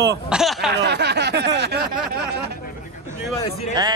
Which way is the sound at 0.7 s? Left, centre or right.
Right.